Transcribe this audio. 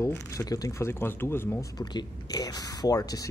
Isso aqui eu tenho que fazer com as duas mãos porque é forte esse.